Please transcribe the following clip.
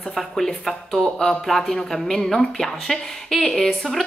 Far quell'effetto platino che a me non piace e soprattutto.